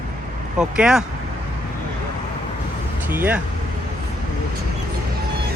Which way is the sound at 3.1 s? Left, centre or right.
Centre.